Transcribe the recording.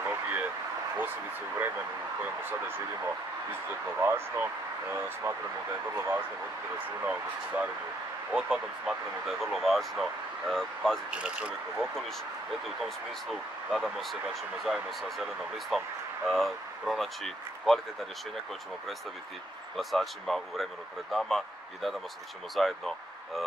Ekologije, posebice u vremenu u kojemu sada živimo, izuzetno važno. Smatramo da je vrlo važno voditi računa o gospodarenju otpadom, smatramo da je vrlo važno paziti na čovjekov okoliš. Eto, u tom smislu nadamo se da ćemo zajedno sa Zelenom listom pronaći kvalitetna rješenja koja ćemo predstaviti glasačima u vremenu pred nama i nadamo se da ćemo zajedno